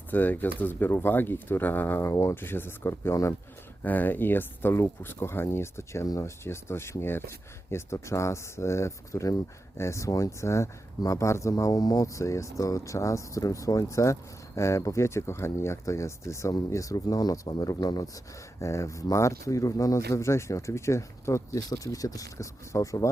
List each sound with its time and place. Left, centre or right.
0.1 s speech: left
2.0 s speech: left
18.6 s speech: left